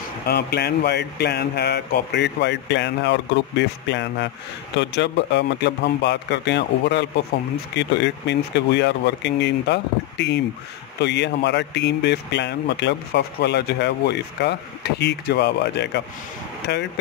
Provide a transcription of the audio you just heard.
Plan wide plan है, corporate wide plan है और group based plan है। तो जब मतलब हम बात करते हैं ओवरऑल परफॉर्मेंस की, तो it means कि we are working in the team। तो ये हमारा team based plan, मतलब फर्स्ट वाला जो है वो इसका ठीक जवाब आ जाएगा। थर्ड।